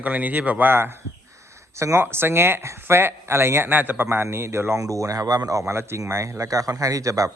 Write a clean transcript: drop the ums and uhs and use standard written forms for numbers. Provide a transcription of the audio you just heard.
กรณีที่แบบว่า สะเงาะสะแงะแฟะอะไรเงี้ยน่าจะประมาณนี้เดี๋ยวลองดูนะครับว่ามันออกมาแล้วจริงไหมแล้วก็ค่อนข้างที่จะแบบ